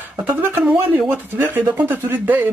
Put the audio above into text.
التطبيق الموالي هو تطبيق إذا كنت تريد دائما.